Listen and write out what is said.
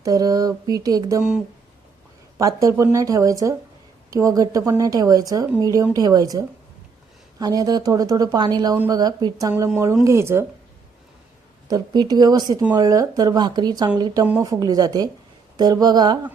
तर पीठ एकदम पातळ पण नाही ठेवायचं किंवा घट्ट पण नाही ठेवायचं, मीडियम ठेवायचं. आणि आता थोडं थोडं पाणी लावून बघा पीठ चांगलं मळून घ्यायचं. तर पीठ व्यवस्थित मळलं तर भाकरी चांगली टम्म फुगली जाते. तर बघा.